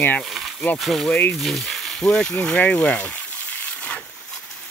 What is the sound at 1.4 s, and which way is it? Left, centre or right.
Frying, centre.